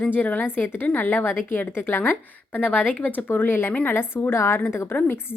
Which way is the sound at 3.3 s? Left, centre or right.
Left.